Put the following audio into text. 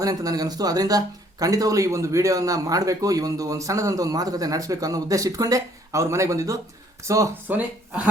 ಅಂತ ನನಗನ್ನಿಸ್ತು. ಅದರಿಂದ ಖಂಡಿತವಾಗ್ಲೂ ಈ ಒಂದು ವಿಡಿಯೋನ ಮಾಡಬೇಕು, ಈ ಒಂದು ಒಂದು ಸಣ್ಣದಂತ ಒಂದು ಮಾತುಕತೆ ನಡೆಸಬೇಕು ಅನ್ನೋ ಉದ್ದೇಶ ಇಟ್ಕೊಂಡೆ ಅವ್ರ ಮನೆಗೆ ಬಂದಿದ್ದು. So Sony.